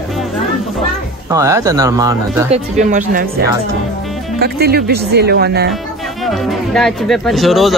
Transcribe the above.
А, это нормально, да? Это тебе можно взять. Как ты любишь зеленое. Да, тебе под Еще роза.